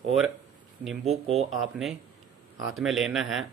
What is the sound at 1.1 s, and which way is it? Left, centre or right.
Speech, right.